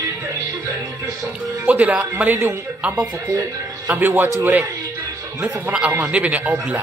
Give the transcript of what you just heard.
O de la, maliyɛndenw, an b'a fɔ ko an bɛ waati wɛrɛ. Ne Fofana Aruna, ne bɛ aw bila.